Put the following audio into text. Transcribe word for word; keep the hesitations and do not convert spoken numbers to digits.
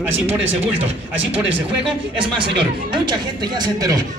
Así por ese bulto, así por ese juego. Es más, señor, mucha gente ya se enteró.